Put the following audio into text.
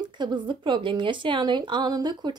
Kabızlık problemi yaşayanların anında